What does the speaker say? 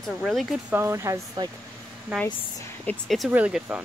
It's a really good phone, has like nice, it's a really good phone.